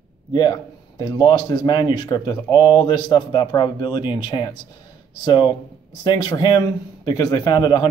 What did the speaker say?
Yeah, they lost his manuscript with all this stuff about probability and chance. So, stinks for him because they found it 100